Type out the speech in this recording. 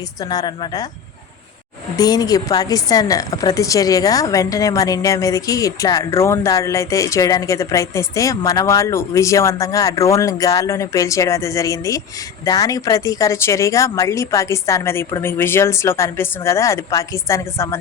ఇస్తున్నారనమాట. దీనికి పాకిస్తాన్ ప్రతిచర్యగా వెంటనే మన ఇండియా మీదకి ఇట్లా డ్రోన్ దాడులు అయితే చేయడానికి అయితే ప్రయత్నిస్తే మన వాళ్ళు విజయవంతంగా ఆ డ్రోన్ని గాల్లోనే పేల్చేయడం అయితే జరిగింది. దానికి ప్రతీకార చర్యగా మళ్ళీ పాకిస్తాన్ మీద ఇప్పుడు మీకు విజువల్స్లో కనిపిస్తుంది కదా, అది పాకిస్తాన్కి సంబంధించి.